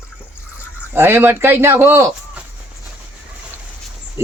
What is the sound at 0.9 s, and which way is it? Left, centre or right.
Speech, right.